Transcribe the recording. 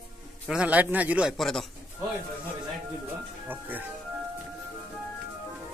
ᱱᱚᱰᱮ ᱞᱟᱭᱤᱴ ᱱᱟᱦᱟᱜ ᱡᱩᱞᱩᱜᱼᱟ ᱯᱚᱨᱮ ᱫᱚ᱾ ᱦᱳᱭ, ᱦᱳᱭ, ᱦᱳᱭ, ᱞᱟᱭᱤᱴ ᱡᱩᱞᱩᱜᱼᱟ᱾ ᱳᱠᱮ᱾